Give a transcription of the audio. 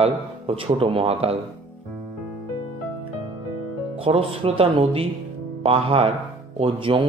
ও ছোট মহাকাল। খরস্রোতা নদী, পাহাড় ও জঙ্গল।